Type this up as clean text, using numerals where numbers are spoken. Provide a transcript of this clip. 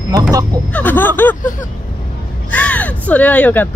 マカコ。それは良かった。